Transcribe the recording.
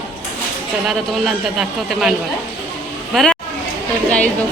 चला, आता तुम्हाला नंतर दाखवते मांडवात बरं. तर गाईज, बघू.